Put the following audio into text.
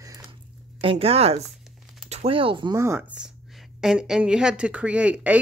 And guys, 12 months. And you had to create